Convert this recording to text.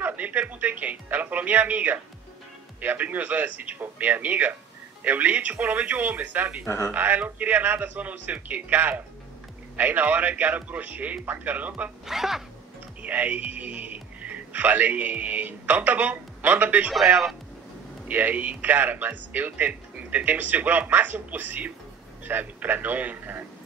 Nada, nem perguntei quem. Ela falou: "Minha amiga." E abri meus olhos assim, tipo, minha amiga? Eu li, tipo, o nome de homem, sabe? Aham. Ah, eu não queria nada, só não sei o quê. Cara, aí na hora, cara, eu brochei pra caramba. E aí falei: "Então tá bom, manda beijo pra ela." E aí, cara, mas eu tentei me segurar o máximo possível, sabe? Pra não.